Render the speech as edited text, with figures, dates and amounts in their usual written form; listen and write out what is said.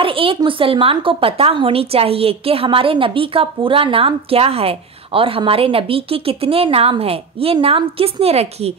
हर एक मुसलमान को पता होनी चाहिए कि हमारे नबी का पूरा नाम क्या है और हमारे नबी के कितने नाम हैं, ये नाम किसने रखी।